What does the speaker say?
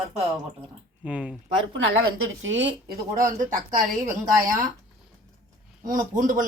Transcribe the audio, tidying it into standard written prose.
பருப்பை போட்டுக்கிறேன். பருப்பு நல்லா வெந்துடுச்சு. இது கூட வந்து தக்காளி, வெங்காயம், 3 பூண்டு பல்.